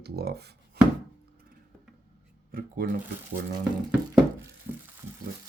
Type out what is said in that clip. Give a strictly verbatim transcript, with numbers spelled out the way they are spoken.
Love. Прикольно, прикольно. А ну. Комплект.